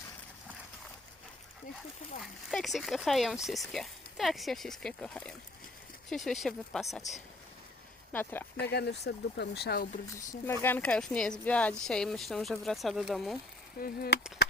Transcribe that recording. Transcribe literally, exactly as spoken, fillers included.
Niech się pobawi. Tak się kochają wszystkie. Tak się wszystkie kochają. Przyszły się wypasać na trawkę. Megan już sobie dupę musiała ubrudzić, nie? Meganka już nie jest biała, dzisiaj myślą, że wraca do domu. Mhm.